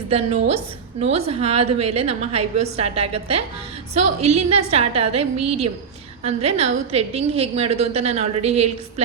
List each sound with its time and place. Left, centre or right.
0.1 s a woman's voice: right